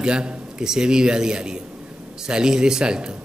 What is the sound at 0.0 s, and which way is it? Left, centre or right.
Speech, centre.